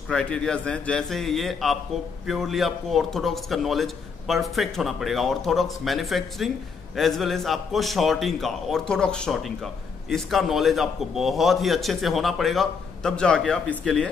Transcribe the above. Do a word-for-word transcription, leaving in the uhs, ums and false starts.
Criterias हैं, जैसे ये आपको प्योरली आपको ऑर्थोडॉक्स का नॉलेज परफेक्ट होना पड़ेगा, orthodox manufacturing as well as आपको शॉर्टिंग का, ऑर्थोडॉक्स शॉर्टिंग का, इसका नॉलेज आपको बहुत ही अच्छे से होना पड़ेगा, तब जाके आप इसके लिए।